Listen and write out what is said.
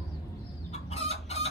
(no speech)